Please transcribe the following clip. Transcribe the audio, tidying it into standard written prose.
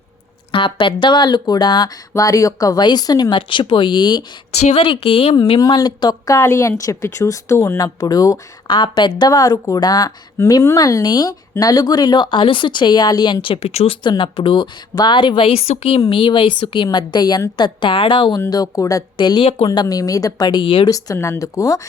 ఆ పెద్దవాళ్ళు కూడా వారి యొక్క వయసుని మర్చిపోయి చివరికి మిమ్మల్ని తొక్కాలి అని చెప్పి చూస్తూ ఉన్నప్పుడు, ఆ పెద్దవారు కూడా మిమ్మల్ని నలుగురిలో అలుసు చేయాలి అని చెప్పి చూస్తున్నప్పుడు, వారి వయసుకి మీ వయసుకి మధ్య ఎంత తేడా ఉందో కూడా తెలియకుండా మీ మీద పడి ఏడుస్తున్నందుకు.